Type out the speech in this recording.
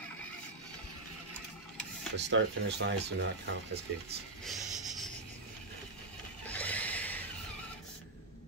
The start-finish lines do not count as gates.